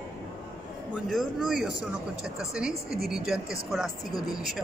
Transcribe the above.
Buongiorno, io sono Concetta Senese, dirigente scolastico del Liceo